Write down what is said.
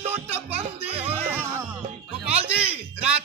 नोटबंदी। गोपाल जी रात।